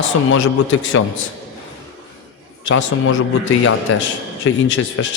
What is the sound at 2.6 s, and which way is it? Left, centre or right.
Speech, left.